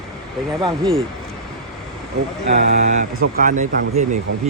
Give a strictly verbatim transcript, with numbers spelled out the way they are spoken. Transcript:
เป็นไงบ้างพี่ โออ่าประสบการณ์ในต่างประเทศนี่ของพี่